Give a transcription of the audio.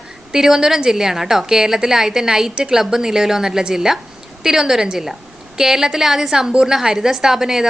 തിരുവനന്തപുരം ജില്ലയാണ് കേട്ടോ. കേരളത്തിലെ ആദ്യത്തെ നൈറ്റ് ക്ലബ്ബ് നിലവിൽ വന്നിട്ടുള്ള ജില്ല തിരുവനന്തപുരം ജില്ല. കേരളത്തിലെ ആദ്യ സമ്പൂർണ്ണ ഹരിത സ്ഥാപനം ഏതാ?